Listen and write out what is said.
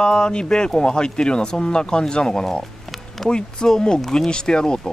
にベーコンが入ってるような、そんな感じなのかな。こいつをもう具にしてやろうと。